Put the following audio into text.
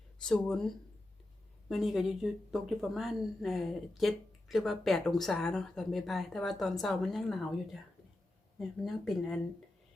0มื้อนี้ก็อยู่ตกอยู่ประมาณ7หรือว่า8องศาเนาะตอนบ่ายๆแต่ว่าตอนเช้ามันยังหนาวอยู่จ้ะ เนี่ยมันยังเป็นอัน